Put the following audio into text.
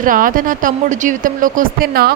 రాధ నా తమ్ముడు జీవితంలోకి వస్తే నా